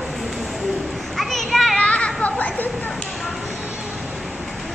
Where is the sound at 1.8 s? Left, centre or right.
Left.